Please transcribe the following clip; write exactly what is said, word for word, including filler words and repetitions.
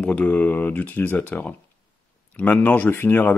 D'utilisateurs. Maintenant, je vais finir avec